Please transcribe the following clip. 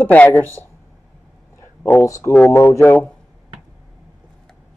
The Packers. Old school mojo.